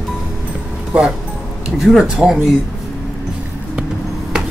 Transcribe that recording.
But if you would have told me.